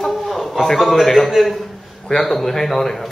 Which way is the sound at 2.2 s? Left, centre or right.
Centre.